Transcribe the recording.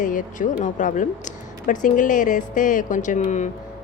వేయచ్చు, no problem. But single layer వేస్తే కొంచెం.